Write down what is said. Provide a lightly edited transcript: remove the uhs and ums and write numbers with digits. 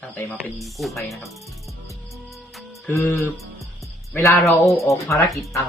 ตั้งแต่มาเป็นกู้ภัยนะครับ คือ เวลาเราออกภารกิจต่